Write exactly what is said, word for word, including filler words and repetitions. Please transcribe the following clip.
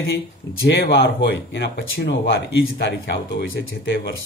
જે વાર હોય એના પછીનો વાર એ જ તારીખે આવતો હોય છે, જે તે વર્ષ.